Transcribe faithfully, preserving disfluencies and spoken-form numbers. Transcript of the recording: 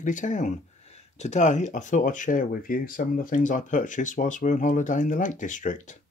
Town. Today I thought I'd share with you some of the things I purchased whilst we were on holiday in the Lake District.